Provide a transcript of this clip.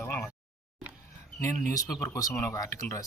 నేను news paper కోసం అని ఒక ఆర్టికల్ రాశాను.